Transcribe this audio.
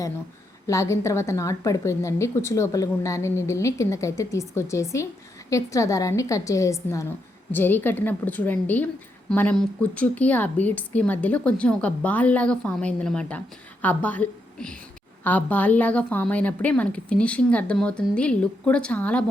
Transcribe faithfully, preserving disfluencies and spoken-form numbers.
లాగిన తర్వాత నాట్ పడిపోయిందండి. కుచ్చు లోపల గుండాన్ని నిడిల్ని కిందకైతే తీసుకొచ్చేసి ఎక్స్ట్రా దారాన్ని కట్ చేసేస్తున్నాను. జరీ కట్టినప్పుడు చూడండి, మనం కుచ్చుకి ఆ బీడ్స్కి మధ్యలో కొంచెం ఒక బాల్ లాగా ఫామ్ అయిందనమాట. ఆ బాల్ ఆ బాల్ లాగా ఫామ్ అయినప్పుడే మనకి ఫినిషింగ్ అర్థమవుతుంది, లుక్ కూడా చాలా.